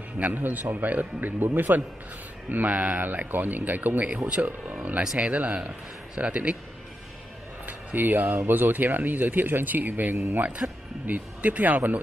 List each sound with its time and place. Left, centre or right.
0.3 s speech: right
5.0 s speech: centre
7.6 s a sound: right
8.5 s speech: right
10.1 s speech: right
10.6 s speech: right
11.1 s speech: right